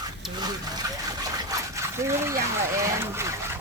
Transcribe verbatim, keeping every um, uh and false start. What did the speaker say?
ซื้อหรือยังล่ะแอน?